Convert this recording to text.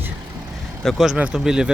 Також ми автомобілі.